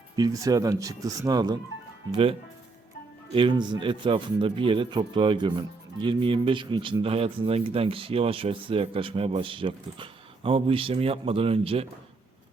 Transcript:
Bilgisayardan çıktısını alın ve evinizin etrafında bir yere toprağa gömün. 20-25 gün içinde hayatınızdan giden kişi yavaş yavaş size yaklaşmaya başlayacaktır. Ama bu işlemi yapmadan önce